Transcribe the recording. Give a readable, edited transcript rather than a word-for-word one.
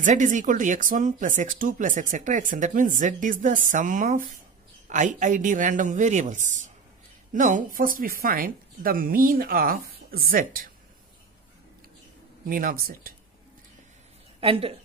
Z is equal to x1 plus x2 plus etc. Xn. That means Z is the sum of IID random variables. Now first we find the mean of Z. Mean of Z. And